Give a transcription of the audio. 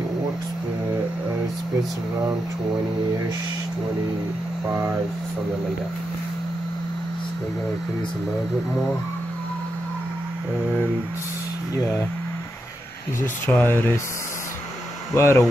It works, but it speeds around 20-ish, 25, something like that. So I'm gonna increase a little bit more, and yeah, you just try this. By the